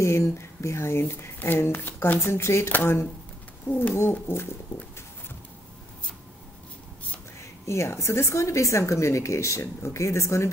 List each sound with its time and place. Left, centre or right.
0.0 s speech: left
7.6 s a woman's voice: left